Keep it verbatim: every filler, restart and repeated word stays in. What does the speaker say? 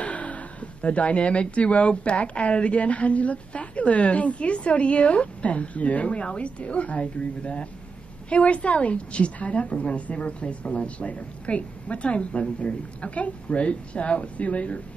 The dynamic duo back at it again. Hon, you look fabulous. Thank you. So do you. Thank you. And we always do. I agree with that. Hey, where's Sally? She's tied up. We're going to save her a place for lunch later. Great. What time? eleven thirty. Okay. Great. Ciao. See you later.